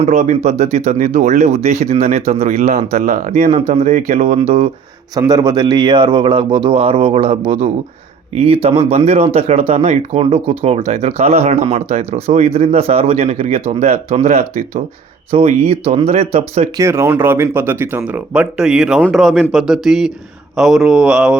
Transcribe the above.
Robin ಪದ್ಧತಿ ತಂದಿದ್ದು ಒಳ್ಳೆ ಉದ್ದೇಶದಿಂದನೇ ತಂದರು, ಇಲ್ಲ ಅಂತಲ್ಲ. ಅದೇನಂತಂದರೆ, ಕೆಲವೊಂದು ಸಂದರ್ಭದಲ್ಲಿ AROಗಳಾಗ್ಬೋದು, ROಗಳಾಗ್ಬೋದು, ಈ ತಮಗೆ ಬಂದಿರೋವಂಥ ಕಡತನ ಇಟ್ಕೊಂಡು ಕೂತ್ಕೊಳ್ತಾಯಿದ್ರು, ಕಾಲಹರಣ ಮಾಡ್ತಾಯಿದ್ರು. ಸೊ ಇದರಿಂದ ಸಾರ್ವಜನಿಕರಿಗೆ ತೊಂದರೆ ಆಗ್ತಿತ್ತು. ಸೊ ಈ ತೊಂದರೆ ತಪ್ಸೋಕ್ಕೆ ರೌಂಡ್ ರಾಬಿನ್ ಪದ್ಧತಿ ತಂದರು. ಬಟ್ ಈ ರೌಂಡ್ ರಾಬಿನ್ ಪದ್ಧತಿ ಅವರು.